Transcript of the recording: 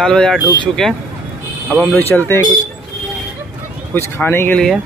लाल बाजार ढूक चुके हैं। अब हम लोग चलते हैं कुछ खाने के लिए।